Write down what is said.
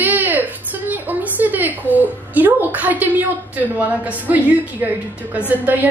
で、普通にお店でこう色を変えてみようっていうのは、なんかすごい勇気がいるっていうか、絶対や